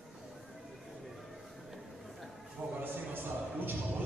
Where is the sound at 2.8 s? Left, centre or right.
Right.